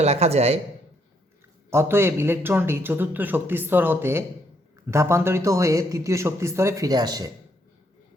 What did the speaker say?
লেখা যায়, অতএব ইলেকট্রনটি চতুর্থ শক্তিস্তর হতে ধাপান্তরিত হয়ে তৃতীয় শক্তিস্তরে ফিরে আসে।